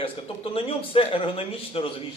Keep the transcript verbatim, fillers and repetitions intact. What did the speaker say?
Тобто на ньому все ергономічно розвішено.